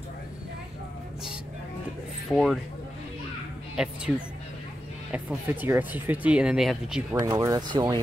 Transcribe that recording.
It's Ford F-150 or F-250, and then they have the Jeep Wrangler. That's the only